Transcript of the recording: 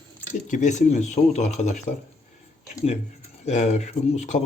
Bitki besinimiz soğudu arkadaşlar. Şimdi şu muz kabuk.